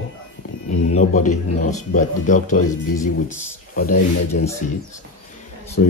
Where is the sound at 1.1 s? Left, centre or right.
Left.